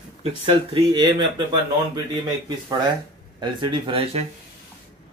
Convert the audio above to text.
Pixel 3a में अपने पास non PTA में एक पीस पड़ा है, LCD fresh है।